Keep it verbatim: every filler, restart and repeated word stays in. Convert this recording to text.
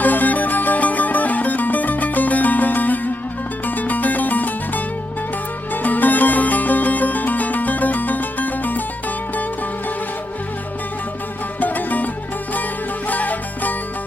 (no speech)